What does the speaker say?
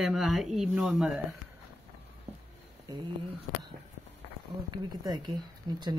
है, ईब नॉर्मल है। और भी कितना है कि नीचे।